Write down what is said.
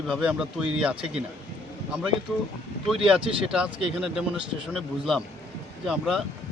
ভাবে আমরা তৈরি আছে কিনা। আমরা কিন্তু তৈরি আছি, সেটা আজকে এখানে ডেমনস্ট্রেশনে বুঝলাম যে আমরা।